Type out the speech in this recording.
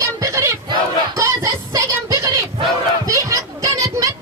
بغرف، كوز السجن بغرف، في حقنا.